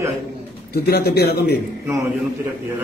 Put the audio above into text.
¿Tú tiraste piedra también? No, yo no tiré piedra.